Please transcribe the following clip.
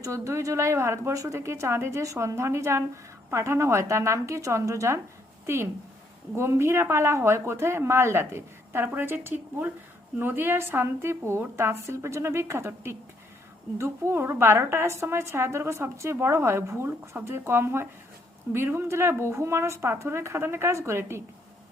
14ই জুলাই ভারতবর্ষ থেকে চাঁদে যে সন্ধানী যান পাঠানো হয় তার নাম কি? চন্দ্রযান 3। গম্ভীরা পালা হয় কোথায়? মালদাতে। তারপরে হচ্ছে ঠিক ভুল। নদিয়ার শান্তিপুর তাঁত শিল্পের জন্য বিখ্যাত, ঠিক। দুপুর 12টার সময় ছায়া দৈর্ঘ্য সবচেয়ে বড় হয়, ভুল, সবচেয়ে কম হয়। বীরভূম জেলার বহু মানুষ পাথরের খাদানে কাজ করে, ঠিক।